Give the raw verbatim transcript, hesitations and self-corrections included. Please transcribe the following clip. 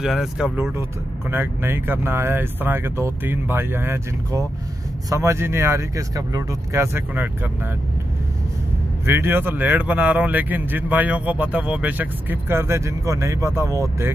जो है इसका ब्लूटूथ कनेक्ट नहीं करना आया। इस तरह के दो तीन भाई आए हैं जिनको समझ ही नहीं आ रही कि इसका ब्लूटूथ कैसे कनेक्ट करना है। वीडियो तो लेट बना रहा हूँ, लेकिन जिन भाइयों को पता वो बेशक स्किप कर दे, जिनको नहीं पता वो देख।